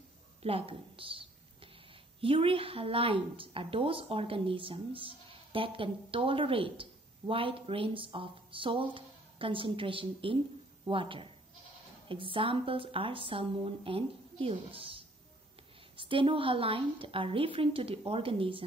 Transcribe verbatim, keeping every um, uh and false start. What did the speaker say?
Lagoons. Euryhalines are those organisms that can tolerate wide range of salt concentration in water. Examples are salmon and eels. Stenohaline are referring to the organism.